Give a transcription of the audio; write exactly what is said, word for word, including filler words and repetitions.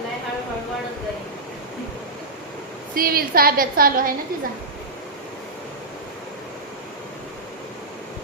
हळूहळू वाढत जाईल. सिव्हिलचा अभ्यास चालू आहे ना तिचा.